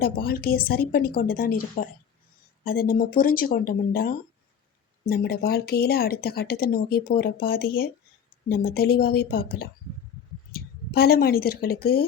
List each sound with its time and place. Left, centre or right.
0.0 s a woman's voice: left